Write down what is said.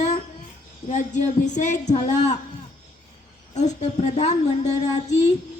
राज्याभिषेक झाला. अष्टप्रधान मंडळाची.